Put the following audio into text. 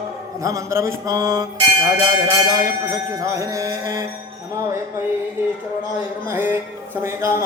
अथ मन्त्रपुष्पं राजाधिराजाय प्रसह्य साहिने नमो वयं वै श्रवणाय कुर्महे समेकाम।